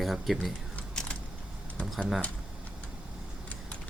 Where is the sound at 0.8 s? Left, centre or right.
Centre.